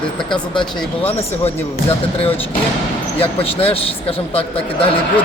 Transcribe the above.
Така задача і була на сьогодні — взяти три очки. Як почнеш, скажімо так, так і далі буде.